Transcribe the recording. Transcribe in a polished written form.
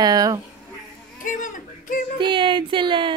Carry mama. Carry mama. D'Angelo.